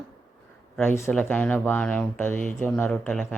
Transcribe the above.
రైసులకైనా బాగానే ఉంటుంది, జొన్న రొట్టెలకైనా.